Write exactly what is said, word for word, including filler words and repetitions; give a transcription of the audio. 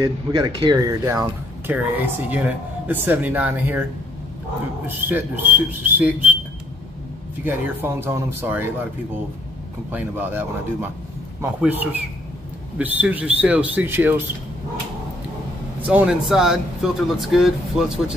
We got a Carrier down, Carrier A C unit. It's seventy-nine in here. It's set to sixty-six. If you got earphones on, I'm sorry. A lot of people complain about that when I do my, my whistles. The scissors, shells, seashells. It's on inside. Filter looks good. Float switch.